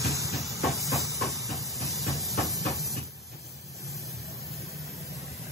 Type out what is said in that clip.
(no speech)